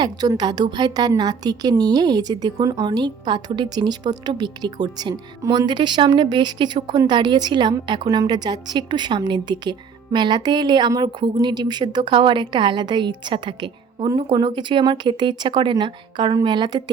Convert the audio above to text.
একজন দাদুভাই তার নাতিকে নিয়ে এই যে দেখুন অনেক পাথরের জিনিসপত্র বিক্রি করছেন। মন্দিরের সামনে বেশ কিছুক্ষণ দাঁড়িয়েছিলাম, এখন আমরা যাচ্ছি একটু সামনের দিকে। মেলাতে এলে আমার ঘুগনি ডিম সেদ্ধ খাওয়ার একটা আলাদা ইচ্ছা থাকে, অন্য কোনো কিছুই আমার খেতে ইচ্ছা করে না, কারণ মেলাতে।